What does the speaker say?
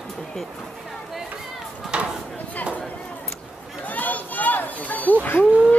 The hit. Woohoo!